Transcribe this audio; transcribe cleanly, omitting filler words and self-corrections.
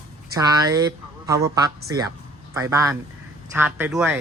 ใช้ power plug เสียบไฟบ้านชาร์จไปด้วย